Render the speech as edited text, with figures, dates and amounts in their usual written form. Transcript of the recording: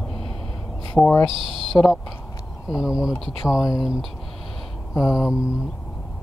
4S setup, and I wanted to try and